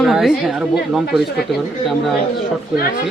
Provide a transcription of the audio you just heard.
হবে। হ্যাঁ, আরো লং করে ইউজ করতে পারবো। এটা আমরা শর্ট করে রাখছি।